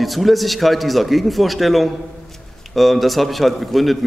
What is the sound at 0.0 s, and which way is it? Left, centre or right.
A man's voice, centre.